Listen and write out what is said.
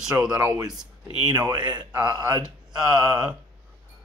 Show that always, you know,